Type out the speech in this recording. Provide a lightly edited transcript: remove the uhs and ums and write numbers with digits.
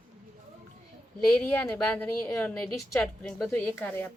લેરિયા અને બાંધણી અને discharge print બધું એકારે.